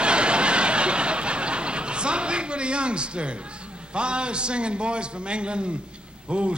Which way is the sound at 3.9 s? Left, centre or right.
Right.